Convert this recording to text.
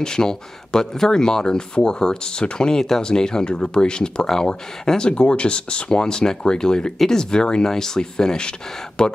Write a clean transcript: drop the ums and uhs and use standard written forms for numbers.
But very modern, 4 hertz, so 28,800 vibrations per hour, and has a gorgeous swan's neck regulator. It is very nicely finished, but